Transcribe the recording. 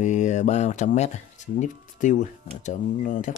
300 m này, nip steel chấm thép.